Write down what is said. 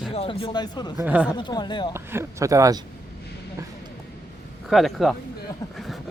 평균 나이 30. 저도 좀 할래요. 절대 안 하지. 크하자 크하.